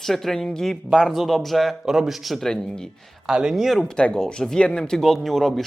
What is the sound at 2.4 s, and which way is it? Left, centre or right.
Speech, centre.